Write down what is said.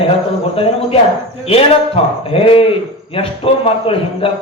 ಹೇಳ್ತದ ಗೊತ್ತದೇನು ಮುದ್ಯ? ಏನರ್ಥ? ಹೇ, ಎಷ್ಟೋ ಮಕ್ಕಳು ಹಿಂಗ.